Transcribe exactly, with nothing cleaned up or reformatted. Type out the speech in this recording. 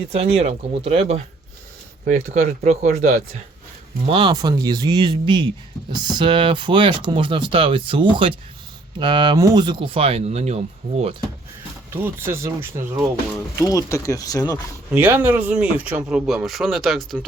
Кондиціонером, кому треба, як то кажуть, прохлаждатися. Мафон є з U S B, з флешку можна вставити, слухати а, музику файну на ньому. Вот. Тут все зручно зроблено, тут таке все. Ну, я не розумію, в чому проблема. Що не так з тим.